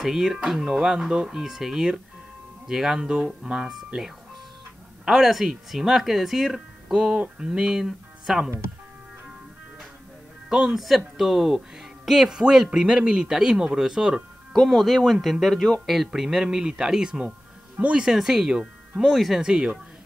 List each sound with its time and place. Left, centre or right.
0.0 s speech: centre
10.5 s speech: centre
14.5 s speech: centre
17.7 s speech: right
18.0 s speech: centre
19.4 s speech: centre